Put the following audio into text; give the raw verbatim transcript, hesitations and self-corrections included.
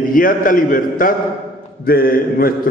Inmediata libertad de nuestro.